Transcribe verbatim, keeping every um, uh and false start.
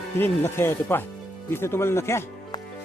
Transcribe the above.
किती नख्या येते पाय, दिसते तुम्हाला नख्या.